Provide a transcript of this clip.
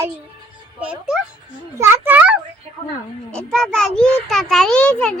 এটা দাঁড়িয়ে তাড়াতাড়ি।